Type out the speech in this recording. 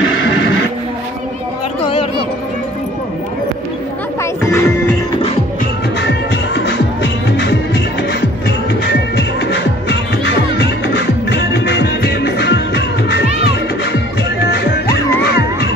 పడుకో పడుకో. నాకు పైసలు.